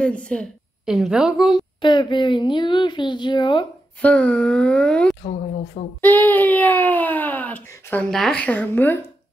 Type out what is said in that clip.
Mensen en welkom bij weer een nieuwe video van Tromgeroffel. Ja! Vandaag gaan we.